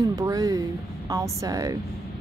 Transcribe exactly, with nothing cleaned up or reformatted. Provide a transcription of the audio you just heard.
Brew also.